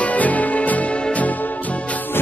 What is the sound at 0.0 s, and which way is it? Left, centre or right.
Music, left.